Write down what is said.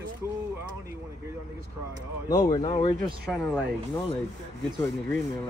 It's cool. I don't even want to hear y'all niggas cry. Oh, No, we're not. We're just trying to, like, you know, like, get to an agreement.